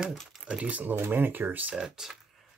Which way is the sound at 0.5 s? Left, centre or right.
Right.